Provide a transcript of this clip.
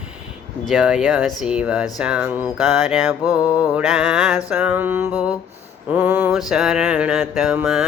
જય શિવ શંકર ભોળા શંભુ, હું શરણ તમા.